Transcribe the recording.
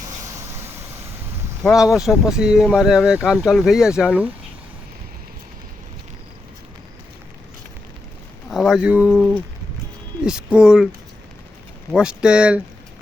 થોડા વર્ષો પછી મારે હવે કામ ચાલુ થઈ જશે આનું. આ બાજુ સ્કૂલ, હોસ્ટેલ.